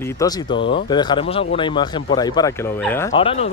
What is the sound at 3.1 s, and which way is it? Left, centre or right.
Speech, left.